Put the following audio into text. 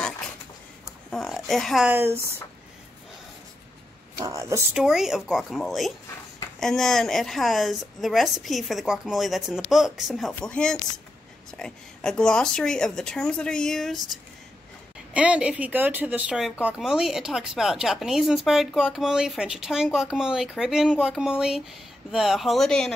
It has the story of guacamole, and then it has the recipe for the guacamole that's in the book, some helpful hints, sorry, a glossary of the terms that are used. And if you go to the story of guacamole, it talks about Japanese-inspired guacamole, French-Italian guacamole, Caribbean guacamole, the holiday in